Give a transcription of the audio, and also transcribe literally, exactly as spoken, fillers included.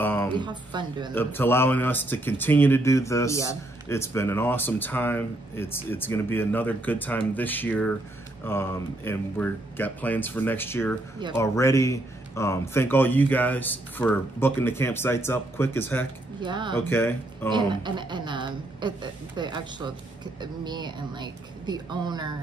Um, We have fun doing this. To allowing us to continue to do this. Yeah. It's been an awesome time. It's it's gonna be another good time this year. Um, and we've got plans for next year Yep. already. Um, thank all you guys for booking the campsites up quick as heck. Yeah. Okay. Um, and, and, and um, it, the actual, me and like the owner.